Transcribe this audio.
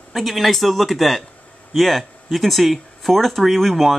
I give you a nice little look at that. Yeah, you can see 4-3 we won.